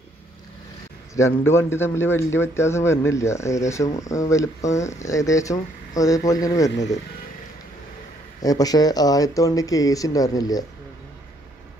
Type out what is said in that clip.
രണ്ട് വണ്ടി തമ്മിൽ വലിയ വ്യത്യാസം വരുന്നില്ല. ഏകദേശം വലിപ്പം ഏകദേശം ഒരേപോലെ തന്നെയാണ് വരുന്നത്. പക്ഷേ ആദ്യത്തെ വണ്ടിക്ക് AC ഉണ്ടായിരുന്നില്ല.